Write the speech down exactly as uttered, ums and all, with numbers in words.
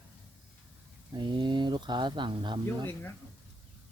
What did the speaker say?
อันนี้ลูกค้าสั่งทำนะ เยี่ยวเองนะ